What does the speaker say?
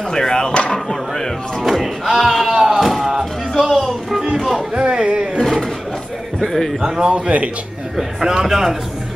Clear out a little more room just in case. Ah, he's old, feeble. Hey. Hey. Nothing wrong with age. No, I'm done on this one.